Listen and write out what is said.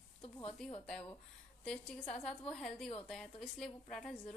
तो बहुत ही होता है वो टेस्टी के साथ साथ वो हेल्दी होता है, तो इसलिए वो पराठा ज़रूर।